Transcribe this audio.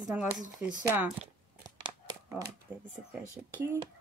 Esse negócio de fechar. Ó, daí você fecha aqui.